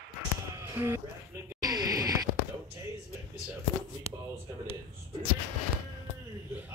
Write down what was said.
Grappling. Don't tase me. Check this out. Meatballs coming in. Speed.